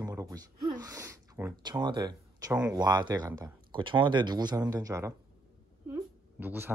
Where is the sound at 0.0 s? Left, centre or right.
Centre.